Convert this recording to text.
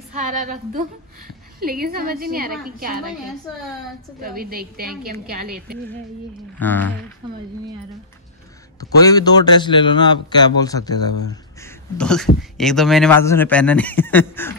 सारा रख दूं, लेकिन समझ ही नहीं आ रहा कि क्या रखें। तो अभी देखते हैं कि हम क्या लेते हैं। ये है, ये है। हाँ। समझ नहीं आ रहा। तो कोई भी दो ड्रेस ले लो ना, आप क्या बोल सकते थे। दो एक दो महीने बाद उसने पहना नहीं।